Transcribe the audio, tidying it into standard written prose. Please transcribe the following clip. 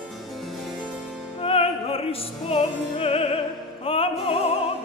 Ella risponde, amore.